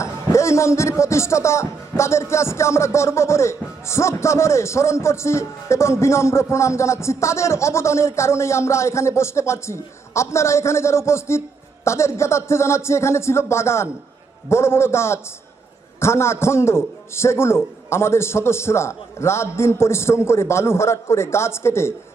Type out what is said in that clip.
এই মন্দির প্রতিষ্ঠাতা, তাদেরকে আজকে আমরা গর্ব ভরে, শ্রদ্ধা ভরে স্মরণ করছি এবং বিনম্র প্রণাম জানাচ্ছি। তাদের অবদানের কারণেই আমরা এখানে বসতে পারছি। আপনারা এখানে যারা উপস্থিত তাদের জ্ঞাতার্থে জানাচ্ছি, এখানে ছিল বাগান, বড় বড় গাছ, খানা খন্দ, সেগুলো আমাদের সদস্যরা রাত দিন পরিশ্রম করে বালু ভরাট করে গাছ কেটে।